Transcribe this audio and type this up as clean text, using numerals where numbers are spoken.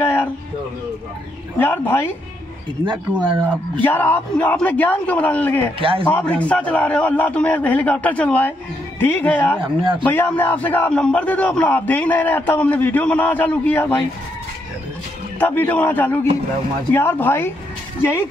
यार। यार भाई इतना क्यों आ रहा आप? यार आपने ज्ञान क्यों बनाने लगे? क्या आप रिक्शा चला रहे हो, अल्लाह तुम्हें हेलीकॉप्टर चलवाए, ठीक है यार। भैया हमने आपसे कहा आप नंबर दे दो अपना, आप दे ही नहीं रहे, तब हमने वीडियो बनाना चालू किया भाई, तब वीडियो बनाना चालू की यार भाई। यही।